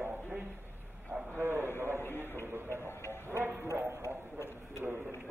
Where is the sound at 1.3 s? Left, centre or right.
Right.